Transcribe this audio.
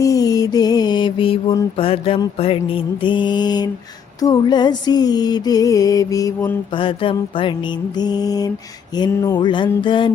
தேவி உன் பதம் பணிந்தேன், துளசி தேவி உன் பதம் பணிந்தேன், என் உளந்த.